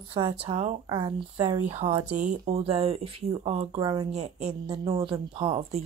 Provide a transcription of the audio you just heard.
Fertile and very hardy, although if you are growing it in the northern part of the